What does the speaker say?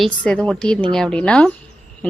எதுவும் ஒட்டியிருந்தீங்க அப்படின்னா.